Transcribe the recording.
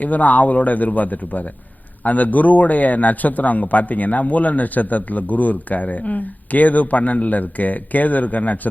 இவரும் ஆவலோட எதிர்பார்த்துட்டு இருப்பாரு. அந்த குருவுடைய நட்சத்திரம் அங்கே பார்த்தீங்கன்னா மூல நட்சத்திரத்தில் குரு இருக்காரு, கேது 12ல் இருக்கு, கேது இருக்க நட்சத்திரம்.